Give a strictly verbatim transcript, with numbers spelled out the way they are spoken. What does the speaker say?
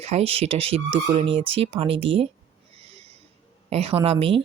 খাই সেটা সিদ্ধ করে নিয়েছি পানি দিয়ে। এখন আমি।